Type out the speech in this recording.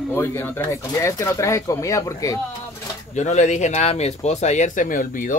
Hoy que no traje comida. Es que no traje comida porque yo no le dije nada a mi esposa ayer, se me olvidó.